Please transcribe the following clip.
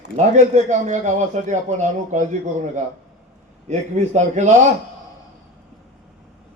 लागेल ते काम या गावासाठी आपण आणू, काळजी करू नका. 21 तारखेला.